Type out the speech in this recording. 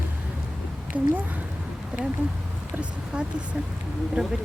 Тому треба прислухатися, робити.